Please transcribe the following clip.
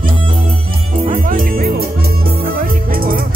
A koo tikuii ko. A koo tikuii ko.